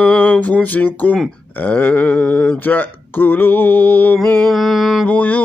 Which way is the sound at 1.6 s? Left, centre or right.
Left.